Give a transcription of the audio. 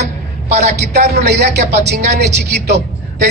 Para quitarnos la idea que Apatzingán es chiquito.